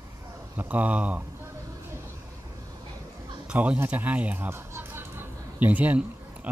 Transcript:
แล้วก็ เขาค่อนข้างจะให้อะครับ อย่างเช่น